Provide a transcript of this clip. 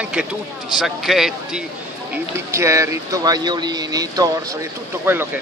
Anche tutti i sacchetti, i bicchieri, i tovagliolini, i torsoli, tutto quello che